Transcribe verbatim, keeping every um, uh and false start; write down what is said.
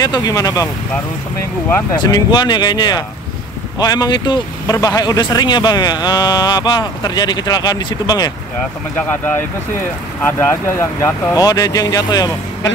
Atau gimana, Bang? Baru semingguan deh. Semingguan ya kayaknya ya. Oh, emang itu berbahaya, udah sering ya, Bang ya? Eh, apa terjadi kecelakaan di situ, Bang ya? Ya, semenjak ada itu sih ada aja yang jatuh. Oh, ada aja yang jatuh ya, Bang. Kan.